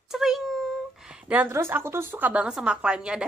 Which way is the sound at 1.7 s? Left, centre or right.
Right.